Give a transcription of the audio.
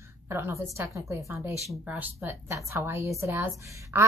I don't know if it's technically a foundation brush, but that's how I use it as.